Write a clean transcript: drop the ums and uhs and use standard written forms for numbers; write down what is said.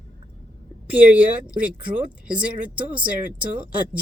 Period recruit 0202 at.